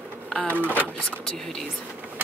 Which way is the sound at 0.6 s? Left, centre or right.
Right.